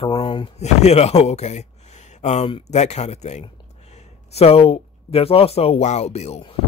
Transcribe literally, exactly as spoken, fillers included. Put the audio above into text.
Room, you know, okay. Um, that kind of thing. So there's also Wild Bill.